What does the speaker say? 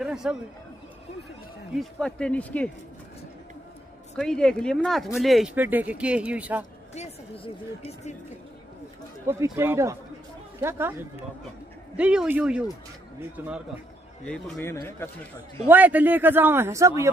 सब इस पत्ते इसके कई देख लिए मना हाथ में ले इस पेड़े के ही सा। किस चीज के? पपीते ही क्या का? दे यो यो यो। ये चिनार का, यही तो मेन है कश्मीर का। वह तो लेकर जाओ है सब ये।